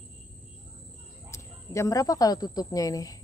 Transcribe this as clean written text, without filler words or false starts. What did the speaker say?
Jam berapa kalau tutupnya ini?